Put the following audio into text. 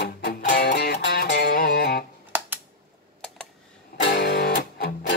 (no speech)